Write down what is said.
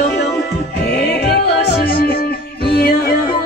的个性。